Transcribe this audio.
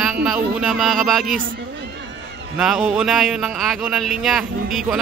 Ang nauuna mga kabagis. Nauuna yun ang agaw ng linya. Hindi ko alam.